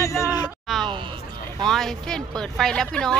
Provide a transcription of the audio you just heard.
เอา หอไอเฟลเปิดไฟแล้วพี่น้อ